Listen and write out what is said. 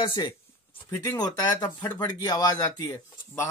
से फिटिंग होता है तब फटफट की आवाज आती है।